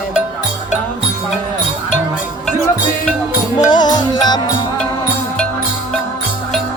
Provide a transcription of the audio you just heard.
ศิลปิน หมอลำ